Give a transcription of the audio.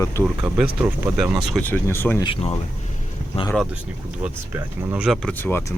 Температурка швидко впаде. У нас хоч сьогодні сонячно, але на градуснику 25. Можна вже працювати.